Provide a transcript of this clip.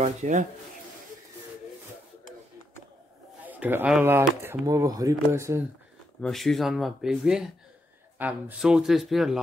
Right here. I like, I'm more of a hoodie person. My shoes on my baby. Sort this bit.